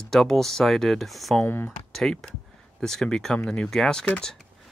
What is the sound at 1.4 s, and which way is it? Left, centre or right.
Speech, left.